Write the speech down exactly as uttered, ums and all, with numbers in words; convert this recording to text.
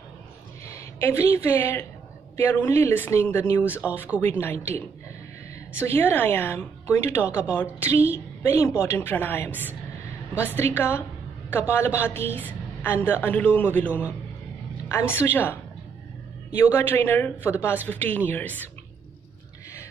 Everywhere we are only listening the news of COVID nineteen. So here I am going to talk about three very important pranayams: Bhastrika, Kapalabhatis and the Anuloma Viloma. I'm Suja, yoga trainer for the past fifteen years.